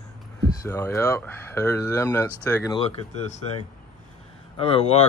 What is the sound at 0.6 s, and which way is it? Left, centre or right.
Speech, centre.